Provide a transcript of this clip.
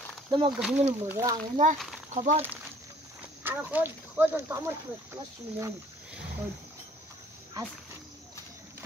ده موقفين المزرعة هنا خبر. أنا خد خد، انت عمرك ما تطلعش من هنا. خد عسل.